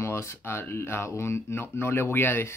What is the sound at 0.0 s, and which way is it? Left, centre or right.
Speech, left.